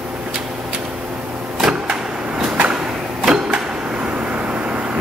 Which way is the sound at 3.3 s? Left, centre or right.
Centre.